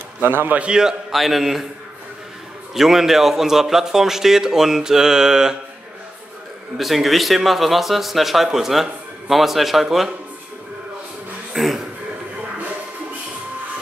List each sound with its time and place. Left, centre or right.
0.2 s a man's voice: right
0.6 s speech: centre
1.1 s speech: centre
2.7 s speech: centre
6.8 s speech: centre
11.5 s speech: centre